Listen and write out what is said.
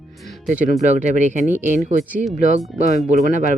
তো চলুন ব্লগটা এবার এখানেই এন্ড করছি। ব্লগ বলবো না, বারবার।